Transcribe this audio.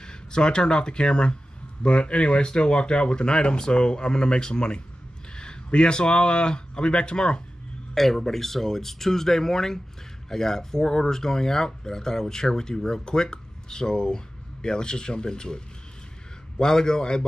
So I turned off the camera, but anyway, still walked out with an item, so I'm gonna make some money. But yeah, so I'll be back tomorrow. Hey everybody, so it's Tuesday morning. I got 4 orders going out that I thought I would share with you real quick. So yeah, let's just jump into it. A while ago, I